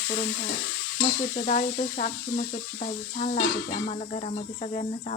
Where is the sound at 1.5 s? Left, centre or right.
Left.